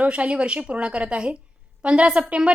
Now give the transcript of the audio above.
गौरवशाली वर्षे पूर्ण करत आहे. 15 सप्टेंबर.